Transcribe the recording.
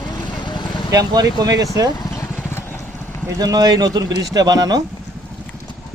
Temporary কমে গেছে, এই জন্য এই নতুন ব্রিজটা বানানো।